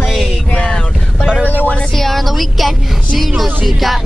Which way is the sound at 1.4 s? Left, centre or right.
Right.